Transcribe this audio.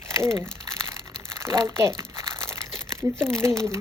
เออ ลองแกะ มิสบีน